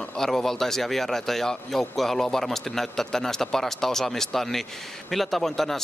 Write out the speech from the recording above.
Arvovaltaisia vieraita ja joukkue haluaa varmasti näyttää tänään sitä parasta osaamistaan, niin millä tavoin tänään